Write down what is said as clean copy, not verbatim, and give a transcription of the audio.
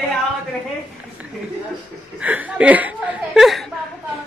आवत रहे।